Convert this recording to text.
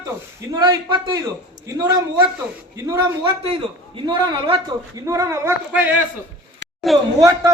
225, 230, 235, 240, 240 ರೂಪಾಯಿ ಎಸ್. 30.